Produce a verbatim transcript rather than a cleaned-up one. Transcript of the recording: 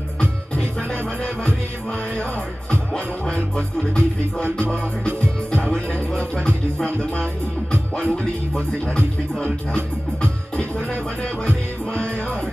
It will never, never leave my heart. One who help us through the difficult part. I will never forget this from the mind. One who leave us in a difficult time. It will never, never leave my heart.